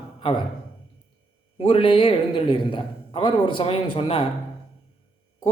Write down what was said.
அவர் ஊரிலேயே எழுந்தருளியிருந்தார். அவர் ஒரு சமயம் சொன்னார்,